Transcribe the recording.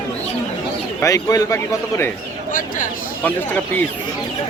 ভাই, কোয়েল পাখি কত করে? 50 টাকা পিস।